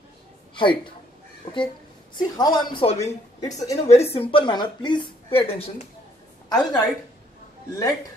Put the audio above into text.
Height. Okay, see how I am solving. It's in a very simple manner. Please pay attention. I will write let.